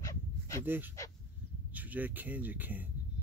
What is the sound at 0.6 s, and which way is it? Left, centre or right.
Speech, centre.